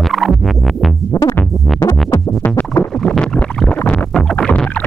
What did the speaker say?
(no speech)